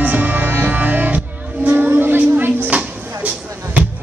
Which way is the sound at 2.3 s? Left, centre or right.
Right.